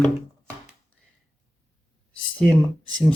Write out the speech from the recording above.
7.